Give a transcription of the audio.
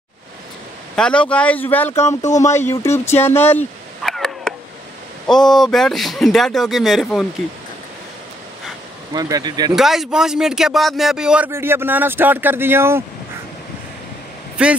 Hello guys, welcome to my YouTube channel. O battery dead हो गई मेरे phone की। Battery dead. Guys 5 minute के बाद मैं अभी और वीडियो बनाना स्टार्ट कर दिया हूँ। फिर।